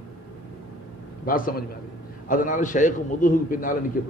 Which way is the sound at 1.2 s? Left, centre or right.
Left.